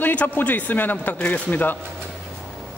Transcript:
시그니처 포즈 있으면 부탁드리겠습니다.